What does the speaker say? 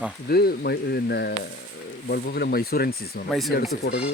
ഇത് പിന്നെ ബൾബോഫിലം മൈസൂറൻസിസ്. അടുത്ത് കൊടക്.